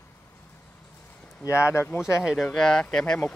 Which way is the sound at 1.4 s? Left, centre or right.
Left.